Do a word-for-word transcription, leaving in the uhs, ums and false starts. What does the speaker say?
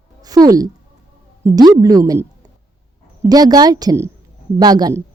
Full, die Blumen. Der Garten, বাগান।